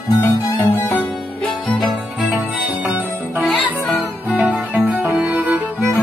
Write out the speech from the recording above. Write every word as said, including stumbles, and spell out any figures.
(no speech)